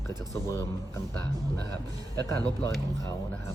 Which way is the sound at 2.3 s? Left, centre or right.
Centre.